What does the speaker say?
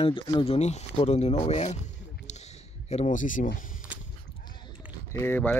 En Uyuni, por donde uno vea, hermosísimo. Vale.